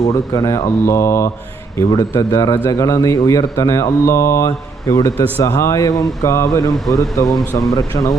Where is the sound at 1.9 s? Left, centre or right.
Left.